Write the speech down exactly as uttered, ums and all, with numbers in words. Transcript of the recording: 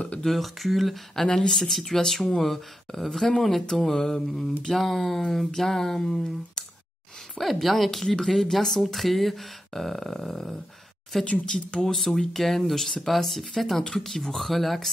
De recul, analyse cette situation euh, euh, vraiment en étant euh, bien, bien, ouais, bien équilibré, bien centré. Euh, faites une petite pause ce week-end, je sais pas, si, faites un truc qui vous relaxe.